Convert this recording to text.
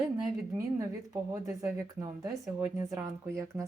На відміну від погоди за вікном. Да? Сьогодні зранку, як на